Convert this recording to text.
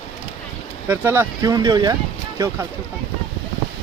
तर चला, ठेवून देऊया. ठेव खाल, ठेव खाल.